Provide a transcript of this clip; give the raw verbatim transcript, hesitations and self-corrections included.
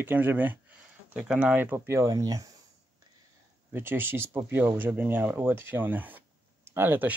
Żeby te kanały popiołem nie wyczyścić z popiołu, żeby miały ułatwione. Ale to się